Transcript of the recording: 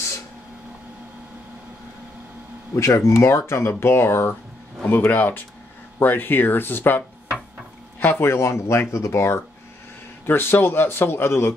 Which I've marked on the bar. I'll move it out right here. It's about halfway along the length of the bar. There are several other